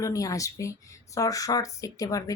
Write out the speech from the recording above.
নিয়ে আসবে, শর্টস দেখতে পারবে।